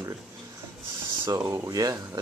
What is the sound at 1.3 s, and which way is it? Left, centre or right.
Speech, right.